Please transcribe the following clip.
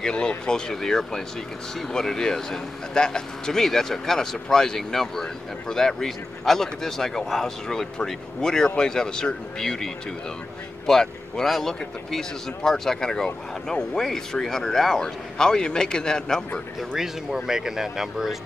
Get a little closer to the airplane so you can see what it is, and that, to me, that's a kind of surprising number, and for that reason, I look at this and I go, wow, this is really pretty. Wood airplanes have a certain beauty to them, but when I look at the pieces and parts, I kind of go, wow, no way, 300 hours. How are you making that number? The reason we're making that number is